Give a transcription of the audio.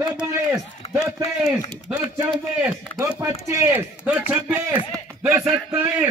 222, 223, 224, 225, 226, 227।